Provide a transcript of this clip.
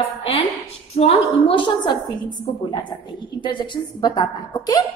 And strong emotions और feelings को बोला जाता है। ये इंटरजेक्शंस बताता है। ओके।